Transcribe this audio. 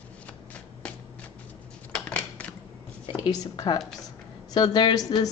The Ace of Cups. So there's this